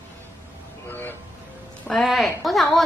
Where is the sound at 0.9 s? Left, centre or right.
Left.